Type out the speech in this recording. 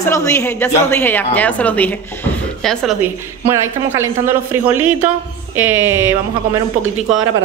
Se los dije, ya se los dije, ya se los dije. Ya se los dije. Bueno, ahí estamos calentando los frijolitos. Vamos a comer un poquitico ahora para